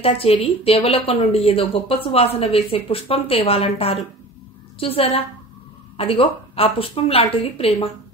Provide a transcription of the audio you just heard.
చేరి దేవలోకం నుండి ఏదో గొప్ప సువాసన వేసే పుష్పం తేవాలంటారు. చూసారా, అదిగో ఆ పుష్పం లాంటిది ప్రేమ.